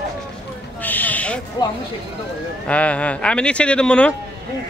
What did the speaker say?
Evet, planlı şekilde oluyor. Hə. Əmi neçə dedim bunu?